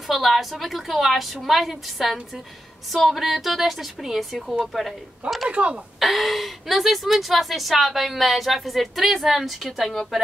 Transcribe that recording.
Falar sobre aquilo que eu acho mais interessante sobre toda esta experiência com o aparelho. Não sei se muitos de vocês sabem, mas vai fazer 3 anos que eu tenho o aparelho.